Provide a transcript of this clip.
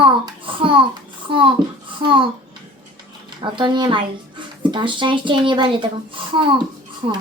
Ho, ho, ho, ho. No to nie ma ich. Na szczęście nie będzie tego ho, ho.